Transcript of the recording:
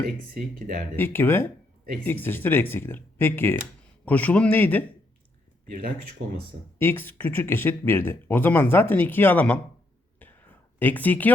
Eksi 2 derdi. 2 ve x Eksi 2. eşittir eksi 2'dir. Peki koşulum neydi? Birden küçük olması. X küçük eşit 1'di. O zaman zaten 2'yi alamam. Eksi 2'yi.